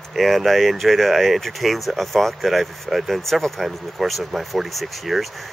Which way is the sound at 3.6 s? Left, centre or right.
Centre.